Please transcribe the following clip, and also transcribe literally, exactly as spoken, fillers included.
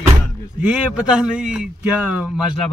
ये पता नहीं क्या मसला।